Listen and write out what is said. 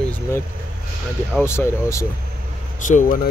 Is met, and the outside also. So when I